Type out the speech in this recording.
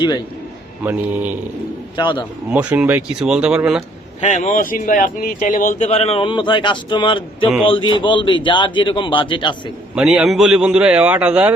জি ভাই। মানে চাওয়া দাম। মহসিন ভাই কিছু বলতে পারবে না? হ্যাঁ মহসিন ভাই, আপনি চাইলে বলতে পারেন, আর অন্যথায় কাস্টমার তো কল দিয়ে বলবে যার যেরকম বাজেট আছে। মানে আমি বলি বন্ধুরা, 8,000।